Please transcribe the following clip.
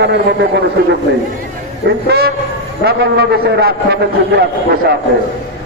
মতো কোনো সুযোগ নেই, কিন্তু নগণ্য দেশের রাজপথে ঠিকই বসে আছে।